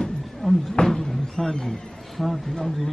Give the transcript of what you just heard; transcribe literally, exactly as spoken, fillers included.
אלץ אלץ.